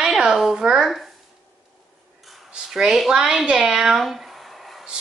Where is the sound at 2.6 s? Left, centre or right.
Centre.